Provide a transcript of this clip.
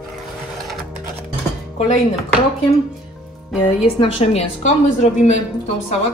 Kolejnym krokiem jest nasze mięsko. My zrobimy tą sałatkę.